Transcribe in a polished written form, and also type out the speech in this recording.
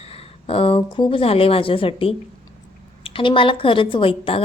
खूप झाले माझ्यासाठी आणि मला खरंच वैताग.